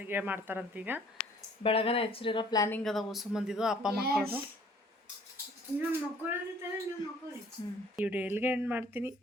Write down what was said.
ಅಡುಗೆ ಮಾಡ್ತಾರಂತ ಈಗ. ಬೆಳಗನ ಎಚ್ಚರಿರೋ ಪ್ಲ್ಯಾನಿಂಗ್ ಅದ ಹೊಸ ಮಂದಿದು, ಅಪ್ಪ ಮಕ್ಕಳದು. ಈ ವಿಡಿಯೋ ಎಲ್ಲಿಗೆ ಎಂಡ್ ಮಾಡ್ತೀನಿ.